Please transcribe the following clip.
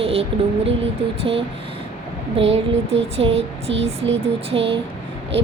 એક ડુંગળી લીધું છે, બ્રેડ લીધી છે, ચીઝ લીધું છે. એ.